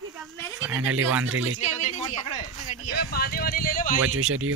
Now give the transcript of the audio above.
Finally वांद्रेले Vajreshwari.